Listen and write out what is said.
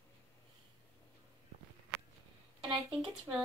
And I think it's really